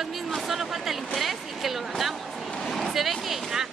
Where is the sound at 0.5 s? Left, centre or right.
Centre.